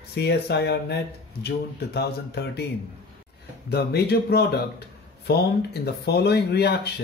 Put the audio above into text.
CSIR NET, June 2013. The major product formed in the following reaction.